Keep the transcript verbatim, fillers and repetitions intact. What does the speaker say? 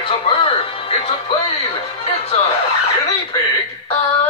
It's a bird. It's a plane. It's a guinea pig. Oh.